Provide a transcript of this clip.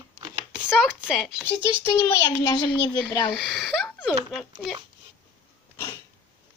Co chcesz? Przecież to nie moja wina, że mnie wybrał. Zostaw mnie.